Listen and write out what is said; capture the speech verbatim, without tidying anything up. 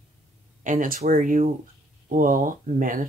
And it's where you will manifest.